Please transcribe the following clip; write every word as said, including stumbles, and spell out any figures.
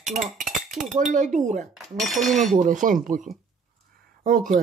No, sì, quelle dure, noccioline dure, semplici. Ok.